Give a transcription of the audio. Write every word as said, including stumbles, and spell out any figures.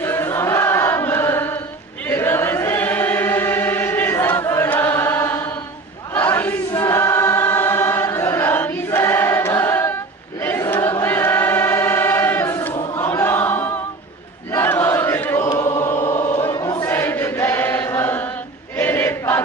En larmes, des veuves et des orphelins, Paris de la misère, les Européennes sont tremblants, la mode est au conseil de guerre, et les